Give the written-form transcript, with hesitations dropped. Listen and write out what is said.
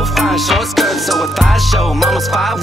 Fine short skirt, so a thigh show. Mama's 5.